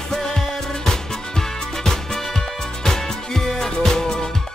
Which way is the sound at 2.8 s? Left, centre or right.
Centre.